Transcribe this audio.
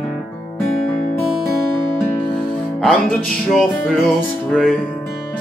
And it sure feels great.